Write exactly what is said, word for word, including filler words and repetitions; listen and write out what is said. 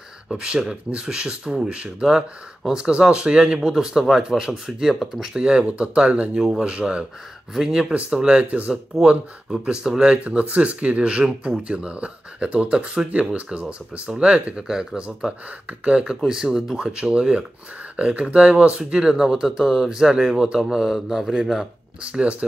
Вообще как несуществующих, да. Он сказал, что я не буду вставать в вашем суде, потому что я его тотально не уважаю. Вы не представляете закон, вы представляете нацистский режим Путина. Это он так в суде высказался. Представляете, какая красота, какая, какой силы духа человек. Когда его осудили на вот это, взяли его там на время следствия.